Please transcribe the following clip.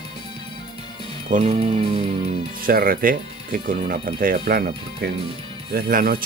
con un CRT que con una pantalla plana, porque es la noche.